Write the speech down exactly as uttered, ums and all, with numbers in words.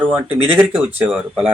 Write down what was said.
అంటే మీ దగ్గరికే వచ్చేవారు. పలానా.